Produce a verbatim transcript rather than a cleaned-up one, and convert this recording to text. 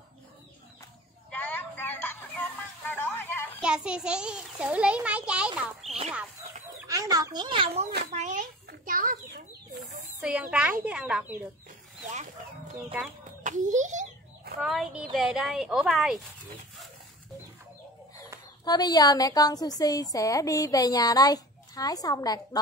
Giờ Si sẽ xử lý mấy trái đọt nhãn lòng. Ăn đọt nhãn lòng không hả mày? Chó. Si ăn trái chứ ăn đọt thì được. Dạ. Si ăn trái. Thôi đi về đây. Ủa bài. Thôi bây giờ mẹ con Sushi sẽ đi về nhà đây. Hái xong đạt.